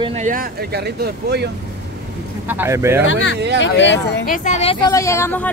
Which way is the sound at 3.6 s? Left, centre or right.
Left.